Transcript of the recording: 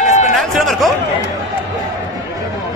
¿Es penal? ¿Se lo marcó?